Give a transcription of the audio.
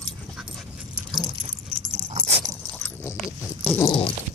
(no speech)